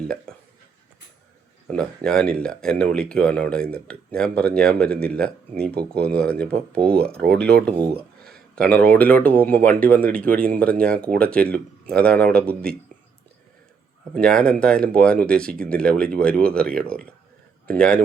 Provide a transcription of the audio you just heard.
ഇല്ല. കണ്ടോ, ഞാനില്ല. എന്നെ വിളിക്കുവാണ് അവിടെ നിന്നിട്ട്. ഞാൻ പറഞ്ഞു ഞാൻ വരുന്നില്ല, നീ പൊക്കോ എന്ന് പറഞ്ഞപ്പോൾ പോവുക, റോഡിലോട്ട് പോവുക. കാരണം റോഡിലോട്ട് പോകുമ്പോൾ വണ്ടി വന്ന് ഇടിക്കുവടിയെന്ന് പറഞ്ഞ് ഞാൻ കൂടെ ചെല്ലും. അതാണ് അവിടെ ബുദ്ധി. അപ്പം ഞാൻ എന്തായാലും പോകാൻ ഉദ്ദേശിക്കുന്നില്ല, വിളിക്ക് വരുമോ എന്നറിയണമല്ലോ. അപ്പം ഞാൻ.